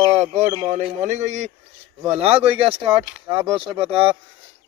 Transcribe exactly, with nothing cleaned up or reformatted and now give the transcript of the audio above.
Good morning morning होई, वलाग होई गया स्टार्ट। आप उसे पता।